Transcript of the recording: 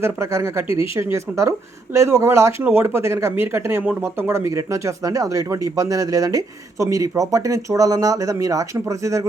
ప్రకారంగా కట్టి రిజిస్ట్రేషన్ చేసుకుంటారు. లేదు ఒకవేళ ఆక్షన్లో ఓడిపోతే కనుక మీరు కట్టిన అమౌంట్ మొత్తం కూడా మీకు రిటర్న్ వచ్చేస్తుందండి. అందులో ఎటువంటి ఇబ్బంది అనేది లేదండి. సో మీరు ఈ ప్రాపర్టీని చూడాలన్నా లేదా మీరు ఆక్షన్ ప్రొసీజర్.